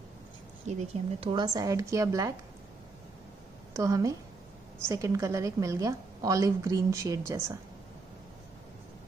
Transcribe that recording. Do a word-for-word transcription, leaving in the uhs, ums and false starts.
ये देखिए हमने थोड़ा सा ऐड किया ब्लैक तो हमें सेकंड कलर एक मिल गया olive green shade जैसा।